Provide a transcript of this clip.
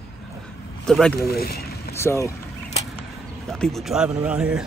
The regular way. So, got people driving around here.